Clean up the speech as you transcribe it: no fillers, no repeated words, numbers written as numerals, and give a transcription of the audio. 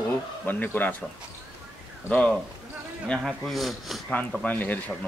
हो भन्ने कुरा छ। र यहाँको यो स्थान तपाईँले हेरिसक्नु।